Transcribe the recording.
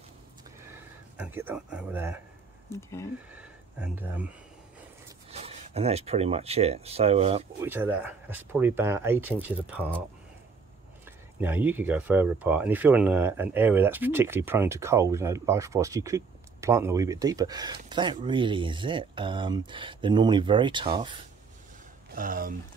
And get that over there. Okay. And that's pretty much it. So we take that, that's probably about 8 inches apart. Now you could go further apart, and if you're in an area that's particularly prone to cold, you know, life frost, you could plant them a wee bit deeper. That really is it. They're normally very tough.